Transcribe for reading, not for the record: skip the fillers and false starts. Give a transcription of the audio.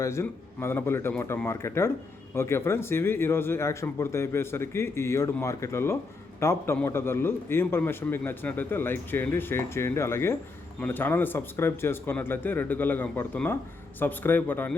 Price in Madanapalle tomato market. Okay friends, ఇవి ఈరోజు action పూర్తి అయిపోయేసరికి ఈ 7 మార్కెట్లలో టాప్ టమోటా ధరలు. ఈ ఇన్ఫర్మేషన్ మీకు నచ్చినట్లయితే లైక్ చేయండి, షేర్ చేయండి. అలాగే మన ఛానల్ని సబ్స్క్రైబ్ చేసుకున్నట్లయితే రెడ్ కలర్ కనపడుతున్న సబ్స్క్రైబ్ బటాన్ని.